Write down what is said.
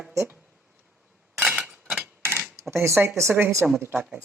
आता हे साहित्य सगळं ह्याच्यामध्ये टाकायचं.